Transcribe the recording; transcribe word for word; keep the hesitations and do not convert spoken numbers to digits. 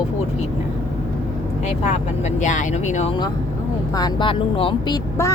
พูดผิดนะ ให้ภาพมันบรรยายเนาะพี่น้องเนาะเอ้าผ่านบ้านลุงหนอมปิดบ้าน